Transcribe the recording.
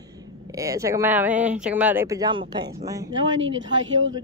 Yeah, check them out, man. Check them out. They pajama pants, man. Now I needed high heels.